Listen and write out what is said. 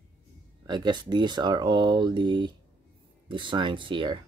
I guess these are all the designs here.